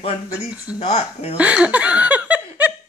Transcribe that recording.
One, but he's not going to let me.